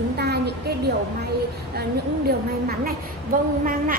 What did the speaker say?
Chúng ta những cái điều may, những điều may mắn này, vâng, mang lại.